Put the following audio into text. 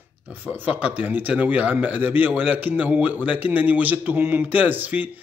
فقط، يعني ثانوية عامة أدبية، ولكنني وجدته ممتاز في.